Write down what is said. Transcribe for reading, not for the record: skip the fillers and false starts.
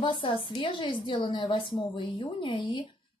Колбаса свежая, сделанная 8 июня, и